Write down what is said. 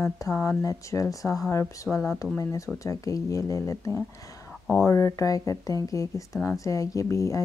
था नेचुरल सा हर्ब्स वाला, तो मैंने सोचा कि ये ले लेते हैं और ट्राई करते हैं कि किस तरह से है। ये भी।